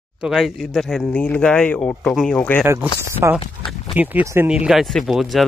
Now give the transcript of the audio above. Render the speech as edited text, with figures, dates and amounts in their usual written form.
तो गाइस इधर है नील गाय और टॉमी हो गया गुस्सा क्योंकि उसे नील गाय से बहुत ज़्यादा।